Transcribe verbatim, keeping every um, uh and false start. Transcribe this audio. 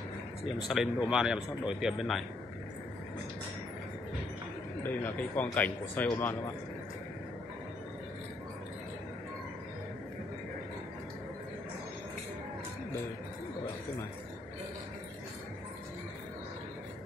Em sang đến Oman em sẽ đổi tiền bên này. Đây là cái quang cảnh của sân bay Oman các bạn. Đây, ở chỗ này.